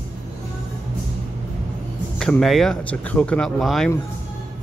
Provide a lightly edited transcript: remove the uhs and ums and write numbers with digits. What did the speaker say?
Kamea, it's a coconut lime.